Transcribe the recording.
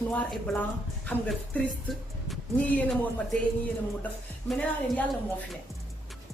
Noir et blanc, xam nga, triste. Ñii yéene ma woon ma dee, ñii yéene ma mu def, mais nee naa leen Yàlla moo fi ne.